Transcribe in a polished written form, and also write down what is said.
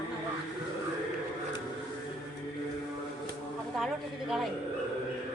അത് താഴോട്ടിട്ടിട്ട് കളയും.